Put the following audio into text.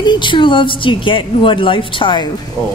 Many true loves do you get in one lifetime? Oh.